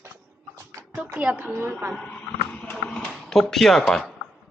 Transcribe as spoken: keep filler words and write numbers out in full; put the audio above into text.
토피아 박물관. 토피아관.